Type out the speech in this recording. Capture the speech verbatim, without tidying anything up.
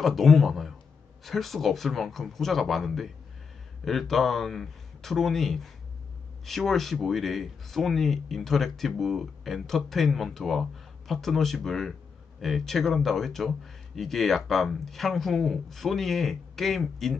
너무 많아요. 셀 수가 없을 만큼 호재가 많은데, 일단 트론이 시월 십오일에 소니 인터랙티브 엔터테인먼트와 파트너십을 예, 체결한다고 했죠. 이게 약간 향후 소니의 게임 인